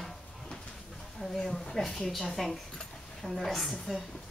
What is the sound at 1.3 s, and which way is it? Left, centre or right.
A woman's voice, centre.